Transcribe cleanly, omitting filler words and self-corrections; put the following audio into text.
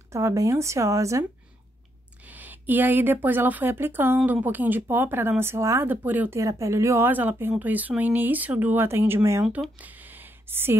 Tava bem ansiosa. E aí depois ela foi aplicando um pouquinho de pó pra dar uma selada, por eu ter a pele oleosa. Ela perguntou isso no início do atendimento, se